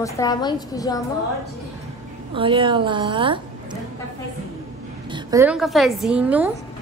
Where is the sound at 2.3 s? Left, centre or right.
Centre.